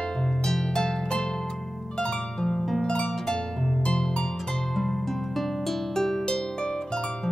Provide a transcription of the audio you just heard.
(no speech)